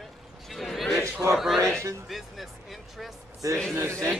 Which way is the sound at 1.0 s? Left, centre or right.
Right.